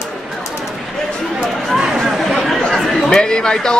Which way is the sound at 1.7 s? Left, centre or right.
Centre.